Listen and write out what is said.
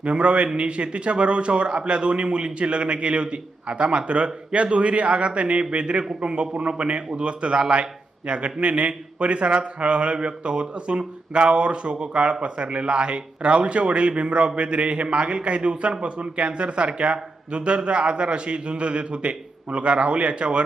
भीमराव यांनी शेतीच्या भरवशावर आपल्या दोन्ही मुलींची लग्न केले होती. आता मात्र या दुहेरी आघाताने बेदरे कुटुंब पूर्णपणे उद्ध्वस्त झालं आहे. या घटनेने परिसरात हळहळ व्यक्त होत असून गावावर शोककाळ पसरलेला आहे. राहुलचे वडील भीमराव बेदरे हे मागील काही दिवसांपासून कॅन्सरसारख्या दुर्धर आजाराशी झुंज देत होते. मुलगा राहुल याच्यावर.